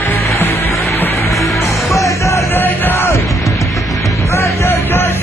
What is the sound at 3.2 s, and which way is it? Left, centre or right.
Music, left.